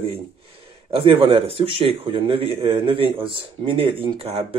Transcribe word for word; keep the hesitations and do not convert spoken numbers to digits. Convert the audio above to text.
Növény. Azért van erre szükség, hogy a növény az minél inkább.